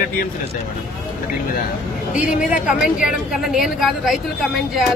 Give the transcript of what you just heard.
టీఎంసీలు వస్తాయి మేడం. దీని మీద కమెంట్ చేయడం కన్నా నేను కాదు, రైతులు కమెంట్ చేయాలి.